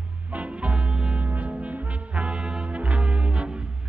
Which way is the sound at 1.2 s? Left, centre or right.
Right.